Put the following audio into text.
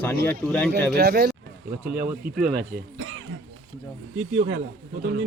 Sania tour and travel. এবার চলে যাবো তৃতীয় ম্যাচে। তৃতীয় খেলা প্রথম দিন।